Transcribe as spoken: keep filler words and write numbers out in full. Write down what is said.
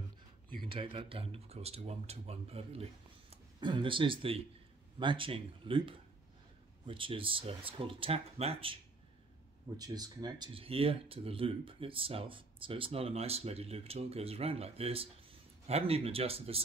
You can take that down, of course, to one to one perfectly. This is the matching loop, which is uh, it's called a tap match, which is connected here to the loop itself. So it's not an isolated loop at all, it goes around like this. I haven't even adjusted the